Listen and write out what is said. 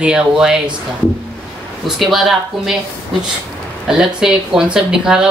दिया हुआ है इसका। उसके बाद आपको मैं कुछ अलग से एक कॉन्सेप्ट दिखा रहा।